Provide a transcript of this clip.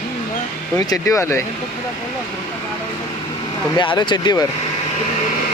तुम्ही चड्डीवर आलोय, तुम्ही आलो चड्डीवर.